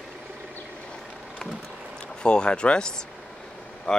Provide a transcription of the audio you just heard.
Four headrests.